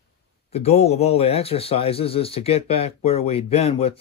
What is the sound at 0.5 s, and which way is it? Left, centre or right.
Speech, centre.